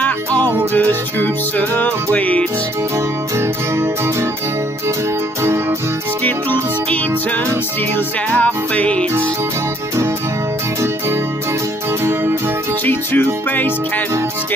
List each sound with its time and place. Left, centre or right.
0.0 s music: centre
3.3 s music: right
5.4 s music: right
6.2 s music: left
8.3 s music: centre
12.8 s music: left